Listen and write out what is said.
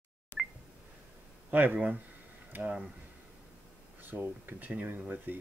Hi everyone. So continuing with the